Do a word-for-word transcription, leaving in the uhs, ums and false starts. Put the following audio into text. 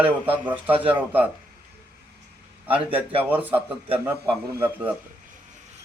होतात, भ्रष्टाचार होतात आणि त्याच्यावर सातत्यानं पांघरून घातलं जातं.